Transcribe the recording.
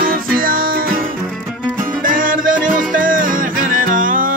Perdone usted, general.